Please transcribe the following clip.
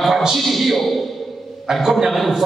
Kwa ajili hiyo alikuwa mnyang'anyi.